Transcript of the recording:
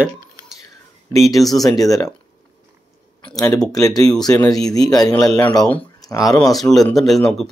Details send ചെയ്ത് തരാം. അതിന്റെ ബുക്ക്ലെറ്റ് യൂസ് ചെയ്യുന്ന രീതി കാര്യങ്ങളെല്ലാം ഉണ്ടാവും. 6 മാസത്തിനുള്ളിൽ എന്തുണ്ടെങ്കിലും നമുക്ക്.